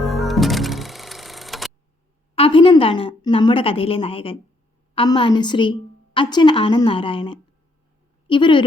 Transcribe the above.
അഭിനന്ദാണ് നമ്മുടെ കഥയിലെ നായകൻ. അമ്മ അനുശ്രീ, അച്ഛൻ ആനന്ദ് നാരായണൻ. ഇവരൊരു